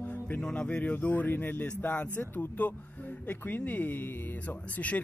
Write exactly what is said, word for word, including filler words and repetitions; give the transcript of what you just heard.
per non avere odori nelle stanze e tutto, e quindi insomma si cerca.